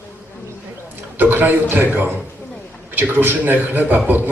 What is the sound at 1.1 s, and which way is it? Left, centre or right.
A man's voice, right.